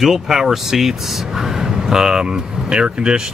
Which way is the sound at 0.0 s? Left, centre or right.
Centre.